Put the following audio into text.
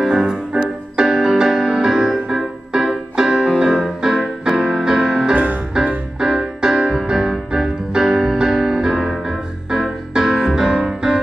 (no speech)